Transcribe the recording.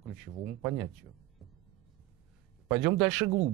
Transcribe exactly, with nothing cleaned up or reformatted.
Ключевому понятию. Пойдем дальше глубже.